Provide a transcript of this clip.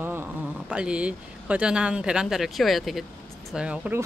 빨리 거전한 베란다를 키워야 되겠어요. 그리고.